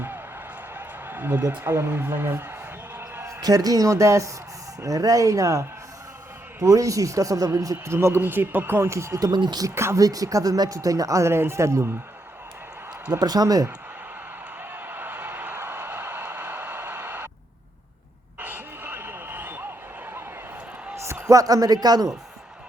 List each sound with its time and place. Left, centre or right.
0.7 s a man's voice: right
3.4 s speech: right
7.9 s a man's voice: right
9.2 s speech: right
9.6 s a man's voice: right
10.0 s speech: right
13.1 s speech: right
14.7 s a sound: right
18.3 s a sound: right
20.9 s a man's voice: right